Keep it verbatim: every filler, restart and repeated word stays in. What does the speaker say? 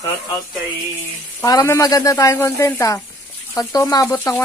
Shout out kay... Para may maganda tayong content ah. Pag to umabot ng